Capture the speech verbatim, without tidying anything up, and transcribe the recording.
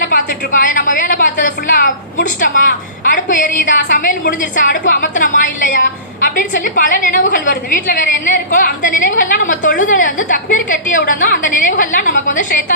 பார்த்துட்டு இருக்கோம். நம்ம வேலை பார்த்ததை ஃபுல்லா முடிச்சிட்டோமா, அடுப்பு எரியுதா, சமையல் முடிஞ்சிருச்சா, அடுப்பு அமர்த்தனமா இல்லையா அப்படின்னு சொல்லி பல நினைவுகள் வருது. வீட்டுல வேற என்ன இருக்கோ அந்த நினைவுகள்லாம் நம்ம தொழுதுல வந்து தக்பீர் கட்டிய உடனே தான் அந்த நினைவுகள்லாம் நமக்கு வந்து ஷைத்தான்.